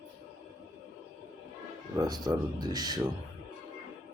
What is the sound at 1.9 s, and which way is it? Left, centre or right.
A man's voice, centre.